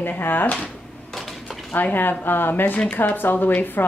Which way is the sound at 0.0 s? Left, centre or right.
Left.